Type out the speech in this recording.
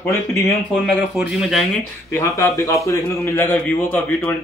थोड़े premium phone में अगर 4G में जाएंगे तो यहाँ पे आपको देखने को मिल जाएगा वीवो का V20।